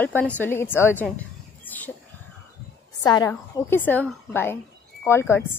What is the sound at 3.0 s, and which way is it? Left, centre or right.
A woman's voice, centre.